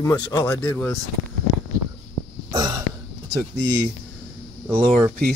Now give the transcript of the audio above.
Pretty much all I did was I took the lower piece.